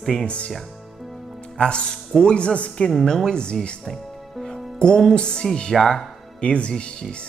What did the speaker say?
Existência as coisas que não existem, como se já existissem.